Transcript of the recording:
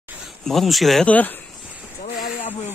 बहुत मुश्किल है तो यार। चलो यार।